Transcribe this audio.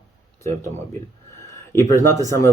цей автомобіль. І признати саме.